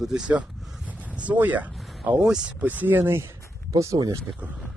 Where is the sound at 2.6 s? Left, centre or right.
Right.